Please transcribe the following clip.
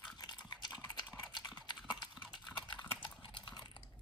(no speech)